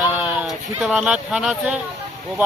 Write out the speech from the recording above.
শীতলা থান আছে।